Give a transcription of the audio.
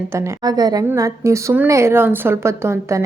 ಅಂತಾನೆ. ಆಗ ರಂಗನಾಥ್, ನೀವು ಸುಮ್ಮನೆ ಇರೋ ಒಂದು ಸ್ವಲ್ಪ ಹೊತ್ತು ಅಂತಾನೆ.